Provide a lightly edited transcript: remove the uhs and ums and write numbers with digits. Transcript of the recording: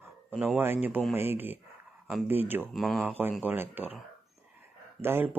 Unawain niyo pong maigi ang video, mga coin collector. Dahil po